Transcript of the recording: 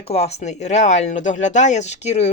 Класний, реально доглядає за шкірою.